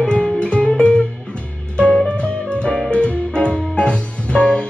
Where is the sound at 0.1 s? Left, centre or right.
Left.